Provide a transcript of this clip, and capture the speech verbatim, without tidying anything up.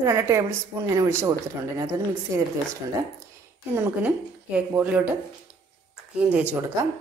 രണ്ട് table spoon ഞാൻ ഒഴിച്ച് കൊടുത്തിട്ടുണ്ട്. ഇതിനകത്തൊന്ന് മിക്സ് ചെയ്തെടുത്ത് വെച്ചിട്ടുണ്ട്. ഇനി നമുക്കിനി കേക്ക് ബോർഡിലോട്ട് ക്രീം തേച്ച് കൊടുക്കാം.